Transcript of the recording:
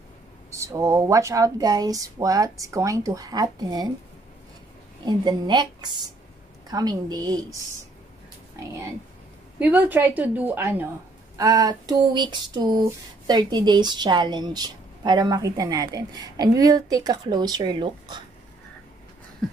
So, watch out guys what's going to happen in the next coming days. Ayan. We will try to do 2 weeks to 30 days challenge para makita natin. And we will take a closer look.